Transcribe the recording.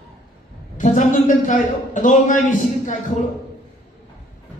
Thlacam nun kan kai lo, a nawl ngaimi si kan kai kho lo.